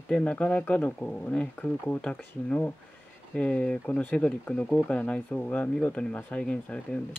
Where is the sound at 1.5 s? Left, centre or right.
Left.